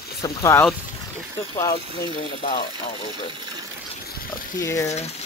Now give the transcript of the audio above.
Some clouds. There's still clouds lingering about all over. Up here.